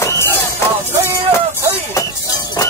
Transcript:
好，可以了，可以。